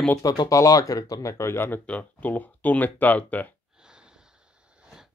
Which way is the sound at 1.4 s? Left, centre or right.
Left.